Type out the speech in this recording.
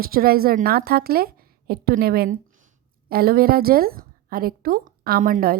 Moisturiser না থাকলে একটু নেবেন aloe vera gel আর একটু আমন্ড অয়েল।